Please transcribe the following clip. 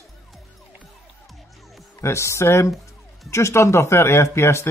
It's just under 30 FPS